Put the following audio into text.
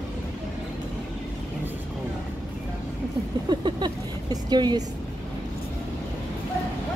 What is this called? It's curious.